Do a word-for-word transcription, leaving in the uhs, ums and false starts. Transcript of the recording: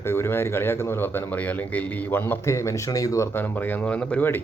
ഒരുമാതിരി കളിയാക്കുന്ന പോലെ വർത്താനം പറയുക, അല്ലെങ്കിൽ ഈ വണ്ണത്തെ മെൻഷൻ ചെയ്ത് വർത്താനം പറയുക എന്ന് പറയുന്ന പരിപാടി.